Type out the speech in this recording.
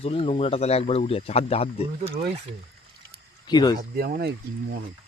নোংরাটা তাহলে একবারে উঠে যাচ্ছে। হাত দে, হাত দে। তো রয়েছে। কি রয়েছে? হাত দিয়ে মানে মনে।